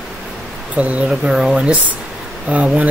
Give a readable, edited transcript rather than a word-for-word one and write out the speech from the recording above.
For the little girl. And this one.